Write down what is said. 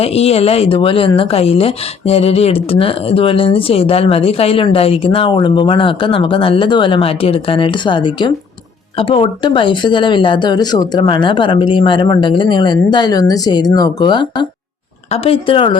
ഈ ഇല ഇതുപോലെ ഒന്ന് കയ്യിൽ ഞെരടി എടുത്ത് ഇതുപോലെ ഒന്ന് ചെയ്താൽ മതി. കയ്യിലുണ്ടായിരിക്കുന്ന ആ ഉളുമ്പ് മണമൊക്കെ നമുക്ക് നല്ലതുപോലെ മാറ്റിയെടുക്കാനായിട്ട് സാധിക്കും. അപ്പോൾ ഒട്ടും പൈസ ചിലവില്ലാത്ത ഒരു സൂത്രമാണ്. പറമ്പിൽ ഈ മരമുണ്ടെങ്കിൽ നിങ്ങൾ എന്തായാലും ഒന്ന് ചെയ്ത് നോക്കുക. അപ്പോൾ ഇത്രേ ഉള്ളൂ.